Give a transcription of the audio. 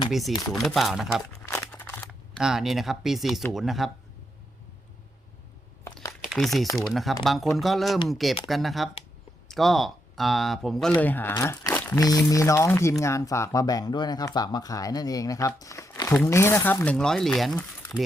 ปี 40 หรือเปล่านะครับ นี่นะครับปี 40 นะครับ ปี 40 นะครับ บางคนก็เริ่มเก็บกันนะครับ ก็ผมก็เลยหา มีน้องทีมงานฝากมาแบ่งด้วยนะครับ ฝากมาขายนั่นเองนะครับ ถุงนี้นะครับ 100 เหรียญ